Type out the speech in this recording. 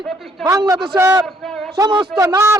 বাংলাদেশের সমস্ত নার্স।